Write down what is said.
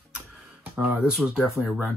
This was definitely a